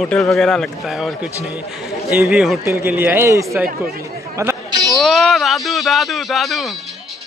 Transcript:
Hotel वगैरह लगता है और कुछ नहीं। ये भी होटल के लिए है, इस साइड को भी मतलब। ओ दादू दादू दादू।